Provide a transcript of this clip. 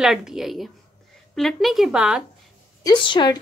पलट दिया। ये पलटने के बाद इस शर्ट।